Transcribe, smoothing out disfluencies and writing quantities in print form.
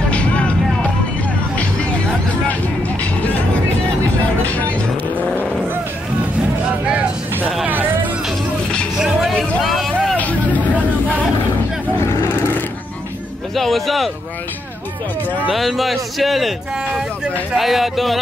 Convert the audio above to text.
What's up, what's up? What's up, bro? Nothing much, chilling. How y'all doing?